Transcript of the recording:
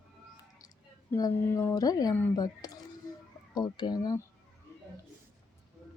480, ಓಕೆನಾ?